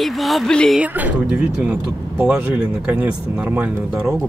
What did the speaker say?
Блин. Что удивительно, тут положили наконец-то нормальную дорогу.